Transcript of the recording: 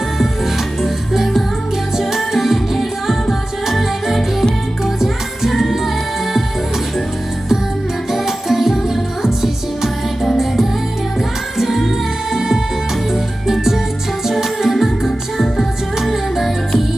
날 넘겨줄래? 읽어봐줄래? 갈피를 꽂아줄래? 반납해가 영영 놓치지 말고 날 데려가줄래? 밑줄 쳐줄래? 맘껏 접어줄래? 나의.